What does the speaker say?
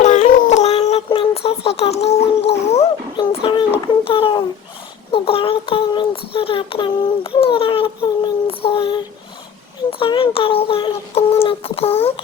పిల్లలకు మంచిగా స్వెటర్లు వేయండి, మంచిగా వండుకుంటారు, నిద్ర పడుతుంది మంచిగా, రాత్రి అంతా నిద్ర పడుతుంది మంచిగా, మంచిగా అంటారు. ఇక చెప్పింది నచ్చితే.